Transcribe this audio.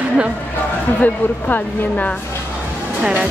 No, wybór padnie na